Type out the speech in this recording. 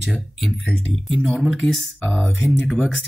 In LTE. In normal case, when network